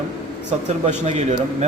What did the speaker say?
Satır başına geliyorum.